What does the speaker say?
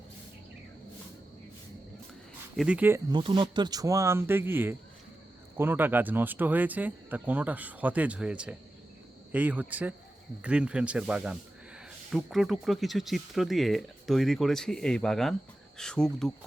এদিকে নতুনত্বের ছোঁয়া আনতে গিয়ে কোনোটা গাছ নষ্ট হয়েছে, তা কোনোটা সতেজ হয়েছে। এই হচ্ছে গ্রিন ফ্রেন্ডসের বাগান। টুকরো টুকরো কিছু চিত্র দিয়ে তৈরি করেছি এই বাগান। সুখ দুঃখ।